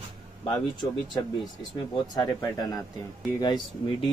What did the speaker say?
22, 24, 26, इसमें बहुत सारे पैटर्न आते हैं। ये गाइस मिडी।